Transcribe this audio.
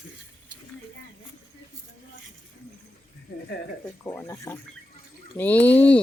ไปก่อนนะคะ นี่